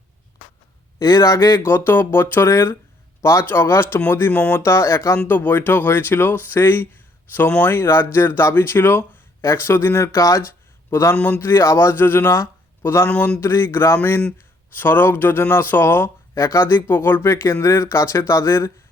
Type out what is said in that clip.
এর আগে গত বছরের 5 অগাস্ট মোদি মমতা একান্ত বৈঠক হয়েছিল। সেই সময় রাজ্যের দাবি ছিল 100 দিনের কাজ, প্রধানমন্ত্রী আবাস যোজনা, প্রধানমন্ত্রী গ্রামীণ সড়ক যোজনা সহ একাধিক প্রকল্পে কেন্দ্রের কাছে তাদের।